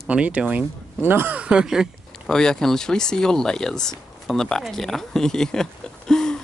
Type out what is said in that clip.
What are you doing? No. Bobby, I can literally see your layers from the back here. Yeah.